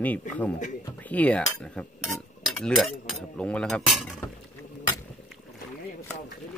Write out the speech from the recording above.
นี่เพิ่มเพี้ยนะครับ เลือดนะครับ ลงมาแล้วครับ